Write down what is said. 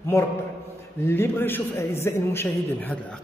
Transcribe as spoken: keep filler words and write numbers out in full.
مربع. اللي بغى يشوف أعزائي المشاهدين هذا العقار.